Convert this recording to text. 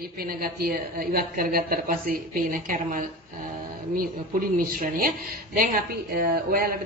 පෙන ගතිය ඉවත් කරගත්තට පස්සේ පේන කැරමල් පුඩින් මිශ්‍රණය. දැන් අපි ඔයාලට.